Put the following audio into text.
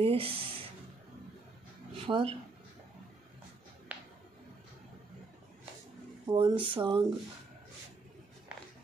Space for one song.